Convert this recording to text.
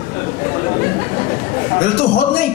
Byl tu hodnej.